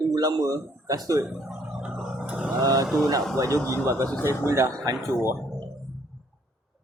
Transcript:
Tunggu lama kasut tu nak buat jogging sebab kasut saya pun dah hancur.